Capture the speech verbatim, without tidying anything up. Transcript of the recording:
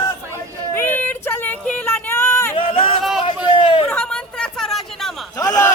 बीडच्या लेकीला न्याय, गृहमंत्र्याचा राजीनामा.